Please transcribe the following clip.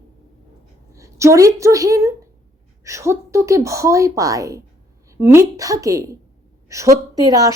চরিত্রহীন সত্যকে ভয় পায়, মিথ্যাকে সত্যের।